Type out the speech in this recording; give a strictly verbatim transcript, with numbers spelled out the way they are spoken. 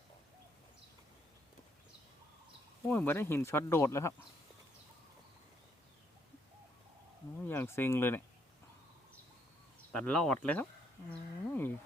โอ้ยเหมือนได้เห็นช็อตโดดแล้วครับ โอ้ยอย่างเซ็งเลยเนี่ย ตัดลอดเลยครับโอ้ย